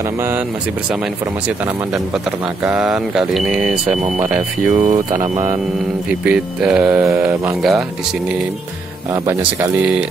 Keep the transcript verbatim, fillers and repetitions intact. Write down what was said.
Tanaman masih bersama informasi tanaman dan peternakan. Kali ini saya mau mereview tanaman bibit eh, mangga. Di sini eh, banyak sekali.